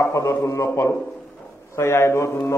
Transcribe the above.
Papa dootul noppalu, sa yaay dootul.